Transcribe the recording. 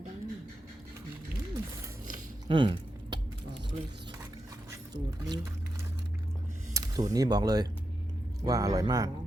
อืม บอกเลย สูตรนี้ สูตรนี้บอกเลย ว่าอร่อยมาก